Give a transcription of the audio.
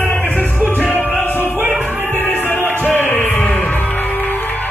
Que se escuche el aplauso fuertemente en esta noche.